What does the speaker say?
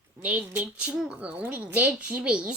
내 친구가 우리 내 집에.